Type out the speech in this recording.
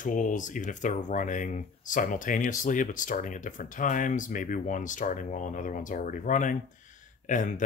Tools, even if they're running simultaneously, but starting at different times, maybe one starting while another one's already running. And